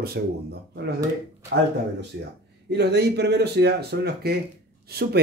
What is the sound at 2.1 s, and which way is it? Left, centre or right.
Speech, right.